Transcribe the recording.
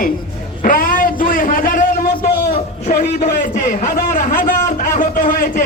প্রায় 2000-এর মতো শহীদ হয়েছে, হাজার হাজার আহত হয়েছে।